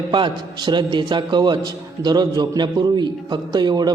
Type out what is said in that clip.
5. श्रद्धेचा कवच. दररोज झोपण्यापूर्वी फक्त एवढं.